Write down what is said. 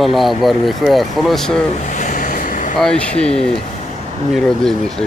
La barbecue acolo să ai și mirodenii să.